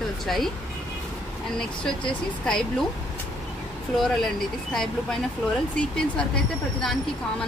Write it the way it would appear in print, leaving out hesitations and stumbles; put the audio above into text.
వచ్చాయి. And next వచ్చేసి sky blue floral అండి. ఇది స్కై బ్లూ పైన floral sequence work అయితే ప్రతిదానికి కామన్.